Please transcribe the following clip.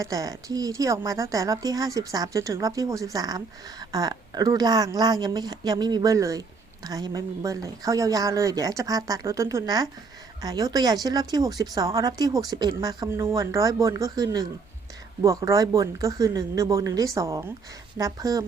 แต่ที่ออกมาตั้งแต่รอบที่ 53 จนถึงรอบที่ 63รูดล่างล่างยังไม่มีเบิ้ลเลยนะคะยังไม่มีเบิ้ลเลย เข้ายาวๆเลย เดี๋ยวจะพาตัดลดต้นทุนนะ ยกตัวอย่างเช่นรอบที่ 62 เอารอบที่ 61 มาคำนวณร้อยบนก็คือ 1 บวกร้อยบนก็คือ 1 1บวก1ได้ 2 นับเพิ่ม